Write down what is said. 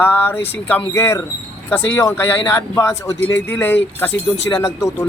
Racing cam gear. Kasi yon kaya ina-advance o delay-delay kasi doon sila nagtutuloy.